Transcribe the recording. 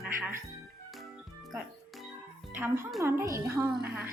นะคะ ก็ ทำห้องนอนได้อีกห้องนะคะ